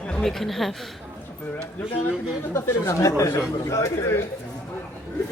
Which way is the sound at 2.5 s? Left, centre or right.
Left.